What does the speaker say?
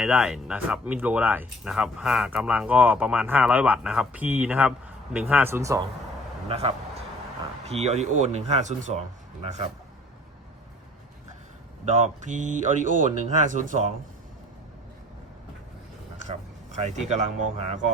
ได้นะครับ mid low ได้นะครับ5กำลังก็ประมาณ 500 วัตต์นะครับ P นะครับ 1502 นะครับ P Audio 1502 นะครับ ดอก P Audio 1502 นะครับ ใครที่กำลังมองหาก็